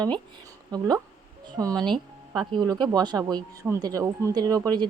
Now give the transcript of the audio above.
আমি ওগুলো মানে পাখিগুলোকে বসাবো এই হোম থিয়েটারের ওপরে।